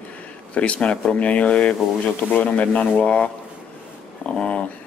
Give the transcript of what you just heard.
Který jsme neproměnili, bohužel to bylo jenom 1-0.